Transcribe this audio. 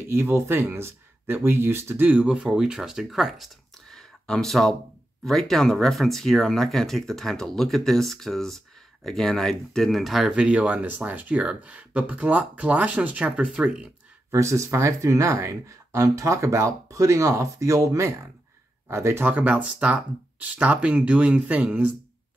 Evil things that we used to do before we trusted Christ. So I'll write down the reference here. I'm not going to take the time to look at this because, again, I did an entire video on this last year. But Colossians chapter 3, verses 5 through 9, talk about putting off the old man. They talk about stopping doing things